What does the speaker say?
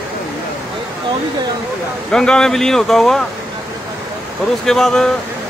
गंगा में विलीन होता हुआ और उसके बाद।